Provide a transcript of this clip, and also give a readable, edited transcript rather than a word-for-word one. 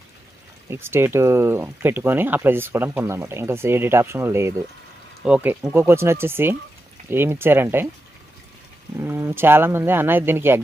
మీకు స్టేట్ పెట్టుకొని అప్లై చేసుకోవడానికి ఉందన్నమాట. ఇంకా ఎడిట్ ఆప్షన్ లేదు. ఓకే, ఇంకో క్వశ్చన్ వచ్చేసి ఏమి ఇచ్చారంటే, చాలామంది అన్న దీనికి.